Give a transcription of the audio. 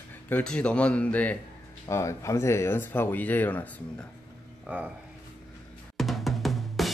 12시 넘었는데 밤새 연습하고 이제 일어났습니다.